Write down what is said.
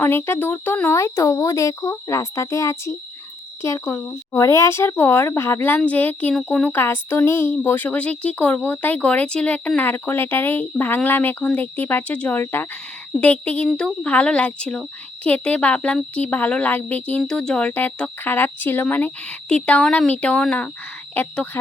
অনেকটা দূর তো নয়, তবুও দেখো রাস্তাতে আছি, কি আর করবো। ঘরে আসার পর ভাবলাম যে কোনো কাজ তো নেই, বসে বসে কি করব। তাই ঘরে ছিল একটা নারকোল, এটারেই ভাঙলাম। এখন দেখতেই পাচ্ছ জলটা দেখতে কিন্তু ভালো লাগছিল, খেতে ভাবলাম কি ভালো লাগবে, কিন্তু জলটা এত খারাপ ছিল, মানে তিতাও না মিটাও না, এত খারাপ।